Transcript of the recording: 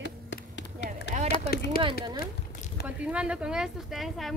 Ya, a ver, ahora continuando, ¿no? Continuando con esto, ustedes saben.